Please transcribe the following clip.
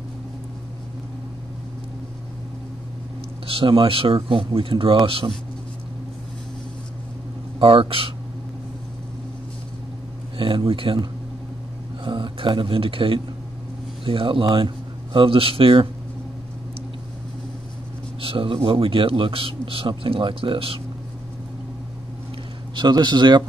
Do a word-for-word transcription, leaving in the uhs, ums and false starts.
The semicircle, we can draw some arcs, and we can uh, kind of indicate the outline of the sphere so that what we get looks something like this. So this is the upper